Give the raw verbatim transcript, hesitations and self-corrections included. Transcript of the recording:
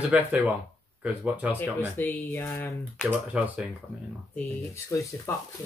It's a birthday one, because what Chelsea got It was me. the um, Yeah, what Chelsea got me in. The exclusive box.